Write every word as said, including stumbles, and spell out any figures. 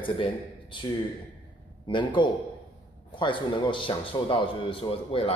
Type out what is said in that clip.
这边去能够快速能够享受到，就是说未来。